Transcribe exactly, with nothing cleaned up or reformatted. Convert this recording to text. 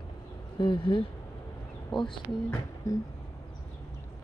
Mhm. Oh, sí. Mm.